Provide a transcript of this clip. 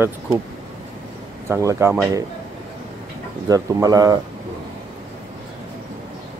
खरंच खूप चांगलं काम आहे. जर तुम्हाला.